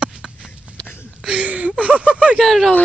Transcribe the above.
I got it all.